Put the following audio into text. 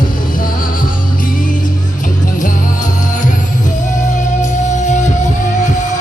Hangin ang pangarap ko.